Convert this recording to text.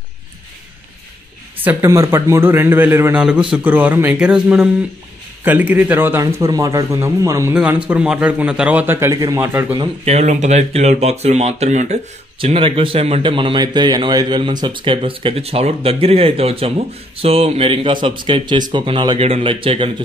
September 13, 2024 శుక్రవారం. ఇంకే రోజు మనం కలికిరి తర్వాత అనంతపురం మాట్లాడుకుందాము. మనం ముందుగా అనంతపురం మాట్లాడుకున్న తర్వాత కలికిరి మాట్లాడుకుందాం. కేవలం 15 కిలోల బాక్సులు మాత్రమే ఉంటాయి. చిన్న రిక్వెస్ట్ ఏమంటే మనమైతే 85,000 మంది సబ్స్క్రైబర్స్కి అయితే చాలా దగ్గరగా అయితే వచ్చాము. సో మీరు ఇంకా సబ్స్క్రైబ్ చేసుకోకుండా అలాగే లైక్ చేయకుండా.